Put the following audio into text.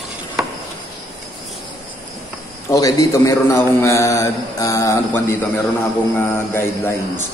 Okay, dito meron na akong ano pa dito, meron na akong guidelines.